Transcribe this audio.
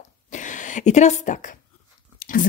I teraz tak.